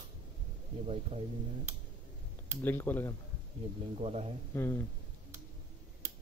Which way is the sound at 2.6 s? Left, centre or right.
Centre.